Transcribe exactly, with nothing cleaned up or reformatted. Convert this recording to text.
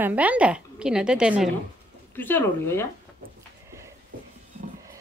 Ben de yine de denerim. Güzel oluyor ya.